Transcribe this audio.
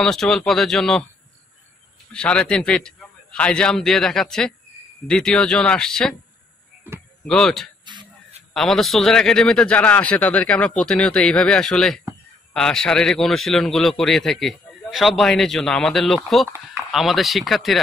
Constable পদের জন্য 3.5 fit high jump দিয়ে দেখাচ্ছে। দ্বিতীয় জন আসছে। গুড। আমাদের সোলজার একাডেমিতে যারা আসে তাদেরকে আমরা প্রতিনিয়ত এইভাবে আসলে শারীরিক অনুশীলনগুলো করিয়ে থাকি সব বাহিনীর জন্য। আমাদের লক্ষ্য আমাদের শিক্ষার্থীরা।